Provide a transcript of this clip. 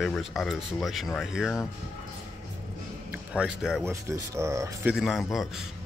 Favorites out of the selection right here. Priced at, what's this, 59 bucks.